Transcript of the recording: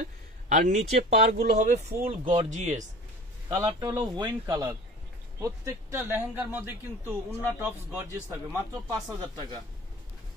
আর নিচে পারগুলো হবে ফুল গর্জিয়াস। কালারটা হলো ওয়াইন কালার। প্রত্যেকটা লেহেঙ্গার মধ্যে কিন্তু উন্না টপস গর্জিয়াস থাকবে। মাত্র 5000 টাকা।